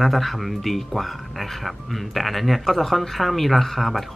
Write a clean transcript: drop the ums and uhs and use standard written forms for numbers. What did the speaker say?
น่าจะทำดีกว่านะครับแต่อันนั้นเนี่ยก็จะค่อนข้างมีราคาบัตร